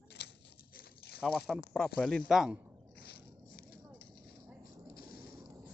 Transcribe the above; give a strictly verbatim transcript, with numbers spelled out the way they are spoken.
Kawasan Prabalintang.